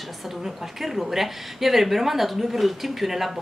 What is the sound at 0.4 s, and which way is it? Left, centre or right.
A woman's voice, centre.